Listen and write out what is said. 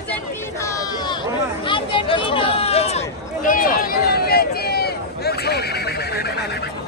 Argentina.